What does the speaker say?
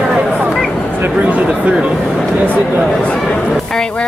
That brings you to 30. Yes, it does. All right, where